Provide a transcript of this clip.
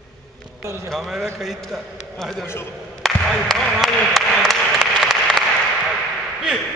Kamera kayıtta. Haydi bakalım. Haydi tamam, haydi. Bir.